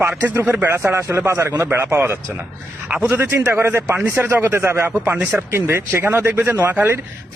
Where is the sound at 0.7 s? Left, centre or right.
Right.